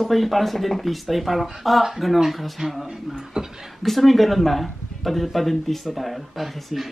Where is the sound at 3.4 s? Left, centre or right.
Centre.